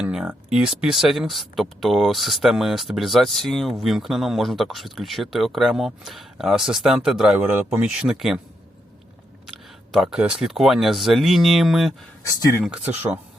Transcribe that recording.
ESP Settings, тобто системи стабілізації, ввімкнено, можна також відключити окремо. Асистенти драйвера, помічники. Так, слідкування за лініями. Steering — це що?